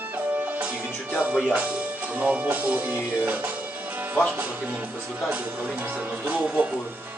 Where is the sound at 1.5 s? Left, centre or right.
Right.